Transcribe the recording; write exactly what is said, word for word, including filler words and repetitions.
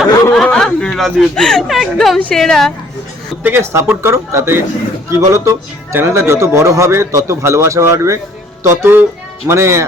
সেরা দিয়েছে। একদম সেরা। প্রত্যেকে সাপোর্ট করো, তাতে কি বলতো, চ্যানেলটা যত বড় হবে তত ভালোবাসা বাড়বে, তত মানে।